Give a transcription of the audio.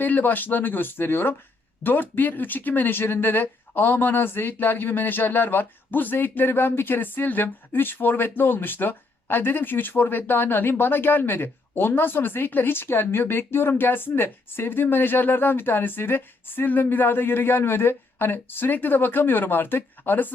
Belli başlarını gösteriyorum. 4-1-3-2 menajerinde de Amana, Zeytler gibi menajerler var. Bu Zeytleri ben bir kere sildim. 3 forvetli olmuştu. Yani dedim ki 3 forvetli haline alayım. Bana gelmedi. Ondan sonra Zeytler hiç gelmiyor. Bekliyorum gelsin de sevdiğim menajerlerden bir tanesiydi. Sildim, bir daha da geri gelmedi. Hani sürekli de bakamıyorum artık. Arası.